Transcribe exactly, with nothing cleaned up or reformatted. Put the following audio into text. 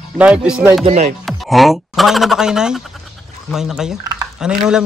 Knife is night the knife. Kumain na ba kayo, Nay? Kumain na kayo? Ano yung ulam?